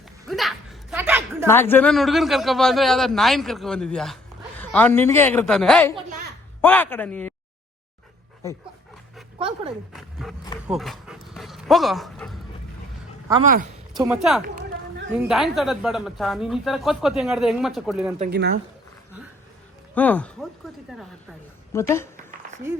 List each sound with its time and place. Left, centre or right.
0.3 s a sound: centre
1.5 s speech: centre
5.9 s a sound: centre
6.6 s speech: centre
9.9 s speech: centre
10.7 s dog: centre
13.4 s speech: right
14.0 s speech: centre
18.2 s speech: right
19.9 s speech: centre
21.7 s speech: centre